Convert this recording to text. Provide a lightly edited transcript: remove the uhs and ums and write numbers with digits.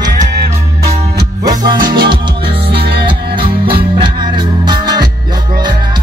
Fue cuando decidieron comprarlo. Yo.